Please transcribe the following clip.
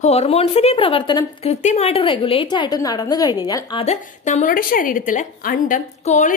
ഹോർമോൺസിന്റെ പ്രവർത്തനം കൃത്യമായിട്ട് റെഗുലേറ്റ് ആയിട്ട് നടന്നു കഴിഞ്ഞാൽ അത് നമ്മളുടെ ശരീരത്തിൽ അണ്ഡം